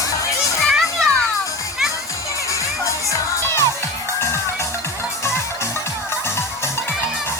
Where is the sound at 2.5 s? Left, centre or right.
Left.